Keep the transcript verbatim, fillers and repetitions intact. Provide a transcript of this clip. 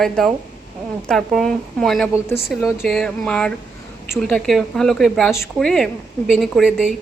দাও। তারপর ময়না বলতেছিল যে মার চুলটাকে ভালো করে ব্রাশ করে বেনি করে দেই।